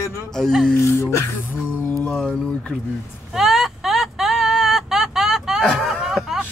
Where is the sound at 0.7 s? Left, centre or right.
Left.